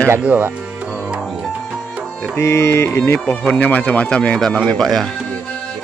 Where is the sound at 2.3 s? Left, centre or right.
Left.